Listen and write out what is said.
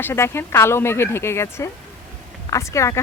দেখেন কালো মেঘে ঢেকে গেছে। আজকের আকাশ।